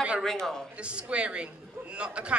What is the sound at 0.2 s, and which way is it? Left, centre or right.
Speech, centre.